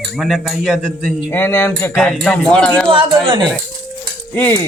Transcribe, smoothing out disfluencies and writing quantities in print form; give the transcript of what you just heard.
મને કાંઈ યાદ જ નહીં. એને એમ કે કાઢતા મોડા કીધું આગળ મને. એ.